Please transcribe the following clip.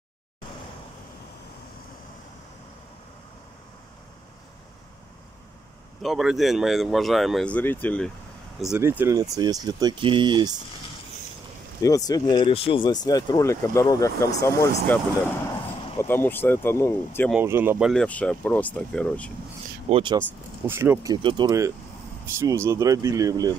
Добрый день, мои уважаемые зрители, зрительницы, если такие есть. И вот сегодня я решил заснять ролик о дорогах Комсомольска, блин. Потому что это, ну, тема уже наболевшая просто, короче. Вот сейчас ушлепки, которые всю задробили, блин.